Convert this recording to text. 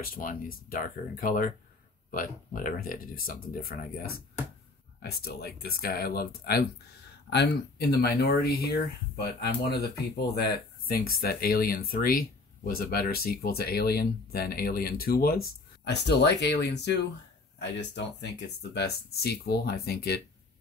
First one, he's darker in color, but whatever, they had to do something different, I guess. I still like this guy. I'm in the minority here, but I'm one of the people that thinks that Alien 3 was a better sequel to Alien than Alien 2 was. I still like Alien 2. I just don't think it's the best sequel. I think it